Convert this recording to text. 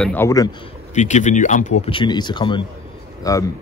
And I wouldn't be giving you ample opportunity to come and